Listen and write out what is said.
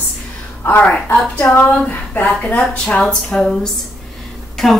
All right, up dog, back it up, child's pose. Come.